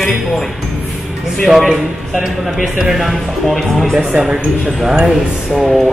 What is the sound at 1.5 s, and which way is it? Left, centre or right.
Speech, centre.